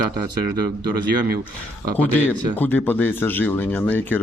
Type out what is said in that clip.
Це ж до розйомів. Куди подається живлення, на які